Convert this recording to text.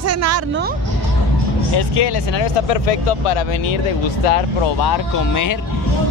Cenar, ¿no? Es que el escenario está perfecto para venir, degustar, probar, comer.